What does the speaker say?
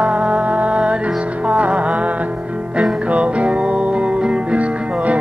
Hot is hot and cold is cold.